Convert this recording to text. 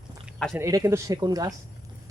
আসেন, এটা কিন্তু সেগুন গাছ।